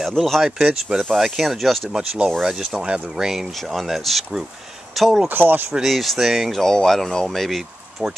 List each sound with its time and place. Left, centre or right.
0.2 s speech: centre
0.7 s speech: centre
1.1 s speech: centre
1.9 s speech: centre
5.3 s speech: right
5.7 s speech: centre
6.6 s speech: centre